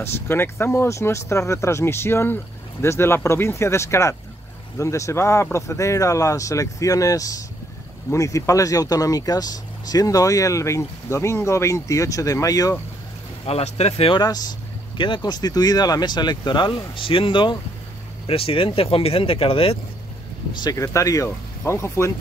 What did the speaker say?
Conectamos nuestra retransmisión desde la provincia de Escarat, donde se va a proceder a las elecciones municipales y autonómicas, siendo hoy el domingo 28 de mayo a las 13 horas. Queda constituida la mesa electoral, siendo presidente Juan Vicente Cardet, secretario Juanjo Fuentes.